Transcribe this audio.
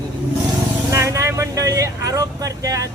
नाही नाही मंडळी आरोप करतात.